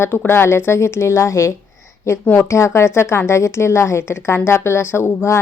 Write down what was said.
तुकडा आल्याचा घेतलेला आहे. एक मोठ्या आकाराचा कांदा घेतलेला आहे. तर कांदा आपल्याला असा उभा.